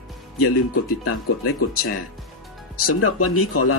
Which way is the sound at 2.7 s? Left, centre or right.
Left.